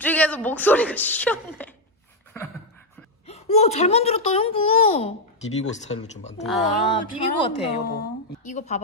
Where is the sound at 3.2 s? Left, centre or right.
Centre.